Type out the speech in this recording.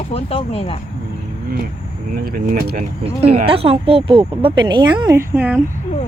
ฝนตกนี่แหละ อืมน่าจะเป็นเหมือนกันเหมือน แต่ของปูปลูกบ่เป็นอีหยังเลยงาม